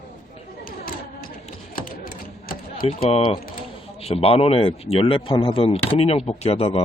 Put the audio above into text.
그러니까 10,000원에 14판 하던 큰 인형 뽑기 하다가.